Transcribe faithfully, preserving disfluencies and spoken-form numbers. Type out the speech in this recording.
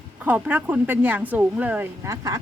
ขอบพระคุณเป็นอย่างสูงเลยนะคะ